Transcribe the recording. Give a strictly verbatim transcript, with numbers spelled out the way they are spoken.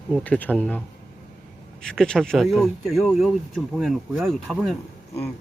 어떻게 찾나? 쉽게 찾을 줄 알았더니. 아, 요, 있자, 요, 여기 좀 봉해놓고, 야, 이거 다 봉해. 응.